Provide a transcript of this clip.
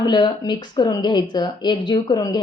चांगलं मिक्स करून घ्यायचं, एकजीव करून घ्यायचं.